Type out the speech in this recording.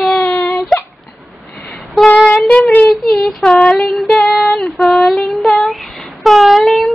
London Bridge is falling down, falling down, falling.